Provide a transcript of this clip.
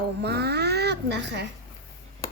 มากนะคะ